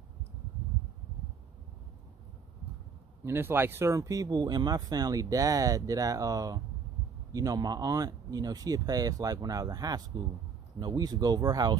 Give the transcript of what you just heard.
And it's like certain people in my family died that I, you know, my aunt, you know, she had passed like when I was in high school. You know, we used to go over her house.